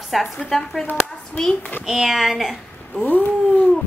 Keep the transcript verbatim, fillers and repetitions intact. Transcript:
Obsessed with them for the last week. And ooh,